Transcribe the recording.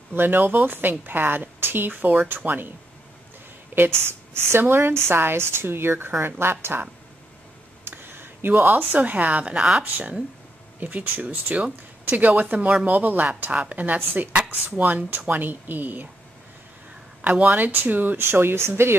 Lenovo ThinkPad T420. It's similar in size to your current laptop. You will also have an option, if you choose to, to go with the more mobile laptop, and that's the X120E. I wanted to show you some videos.